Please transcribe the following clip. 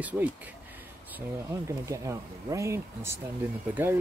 This week. So I'm going to get out of the rain and stand in the pergola.